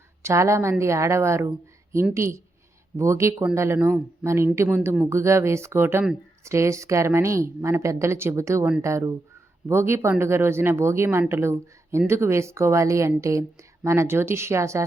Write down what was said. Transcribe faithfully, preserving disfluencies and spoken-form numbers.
చాలామంది ఆడవారు ఇంటి భోగి కుండలను మన ఇంటి ముందు ముగ్గుగా వేసుకోవటం శ్రేయస్కరమని మన పెద్దలు చెబుతూ ఉంటారు. భోగి పండుగ రోజున భోగి మంటలు ఎందుకు వేసుకోవాలి అంటే మన జ్యోతిష్య.